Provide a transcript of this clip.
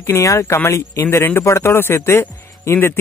கினியால், கமலி இந்த ரெண்டு படத்தோட சேர்த்து இந்த